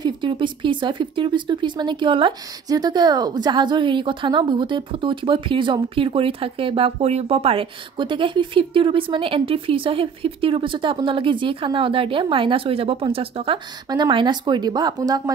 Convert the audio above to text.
50 rupees ফিজ হয়। 50 ৰুপিজটো ফিজ মানে কিয় লয়? যিহেতুকে জাহাজৰ হেৰি কথা ন, বহুতে ফটো উঠিব ভিৰ কৰি থাকে বা কৰিব পাৰে। গতিকে সেই 50 ৰুপিজ মানে এণ্ট্ৰি ফিজ হয়। সেই 50 ৰুপিজতে আপোনালোকে যি খানা অৰ্ডাৰ দিয়ে, মাইনাছ হৈ যাব, 50 টকা মানে মাইনাছ কৰি দিব আপোনাক।